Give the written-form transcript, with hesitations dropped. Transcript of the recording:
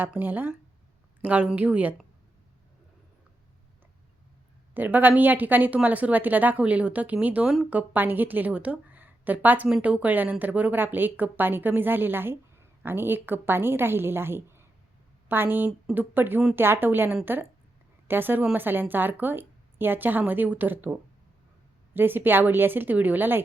आपण याला गाळून घेऊयात. तर बघा, मी या ठिकाणी तुम्हाला सुरुवातीला दाखवलेलं होतं की मी 2 कप पाणी घेतलेलं होतं. तर 5 मिनटं उकळल्यानंतर बरोबर आपलं 1 कप पाणी कमी झालेलं आहे आणि 1 कप पाणी राहिलेलं आहे. पाणी दुप्पट घेऊन ते आटवल्यानंतर त्या सर्व मसाल्यांचा अर्क या चहामध्ये उतरतो. रेसिपी आवडली असेल तर व्हिडिओला लाईक.